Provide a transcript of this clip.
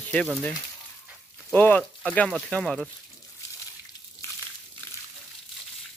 چھ بندے۔ او اگے متھیاں مارو۔